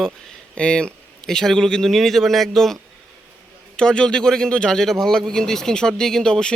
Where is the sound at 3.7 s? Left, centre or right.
Left.